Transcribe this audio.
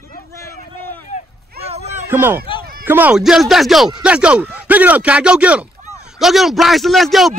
Come on. Come on. Just let's go. Let's go. Pick it up, Kai. Go get him. Go get him, Bryson. Let's go.